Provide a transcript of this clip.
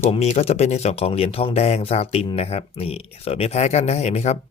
ผมมีก็จะเป็นในส่วนของเหรียญทองแดงซาตินนะครับ นี่สวยไม่แพ้กันนะเห็นไหมครับ